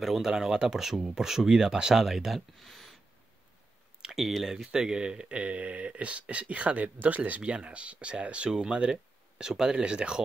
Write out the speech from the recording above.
Pregunta a la novata por su vida pasada y tal. Y le dice que es hija de dos lesbianas. O sea, su padre les dejó.